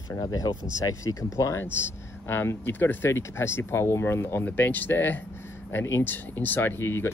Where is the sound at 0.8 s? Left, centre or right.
Left.